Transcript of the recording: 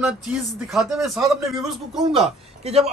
चीज दिखाते हुए साथ अपने व्यूवर्स को कहूंगा कि जब।